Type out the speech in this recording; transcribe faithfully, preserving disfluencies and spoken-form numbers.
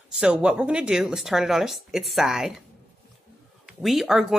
So what we're gonna do, let's turn it on its, its side. We are going